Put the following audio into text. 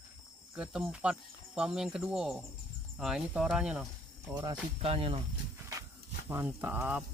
Ke tempat farm yang kedua. Nah, ini toranya noh. Tora sikanya noh. Mantap.